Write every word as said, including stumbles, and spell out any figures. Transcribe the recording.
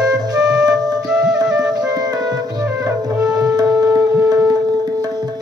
(no speech)